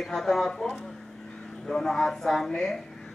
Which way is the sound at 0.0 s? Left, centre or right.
Centre.